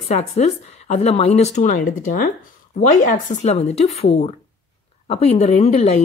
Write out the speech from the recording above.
Axis, அதில் -2 நான் எடுத்துட்டேன். ஒய் ஆக்சிஸில் வந்துட்டு 4. அப்போ இந்த ரெண்டு லைன்.